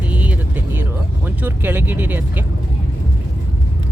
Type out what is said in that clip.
ಇರುತ್ತೆ ನೀರು. ಒಂಚೂರು ಕೆಳಗಿಡೀರಿ ಅದಕ್ಕೆ.